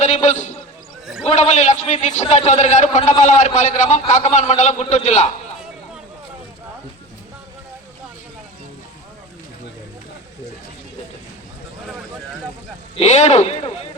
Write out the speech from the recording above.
Bulls Gudavalli Lakshmi Dikshita Chowdary గారు, కొండబాలవారిపాలెం గ్రామం, కాకుమాను మండలం, గుంటూరు జిల్లా. 7.